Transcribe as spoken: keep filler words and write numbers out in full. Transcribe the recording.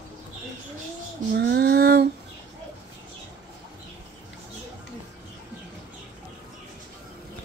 Wow.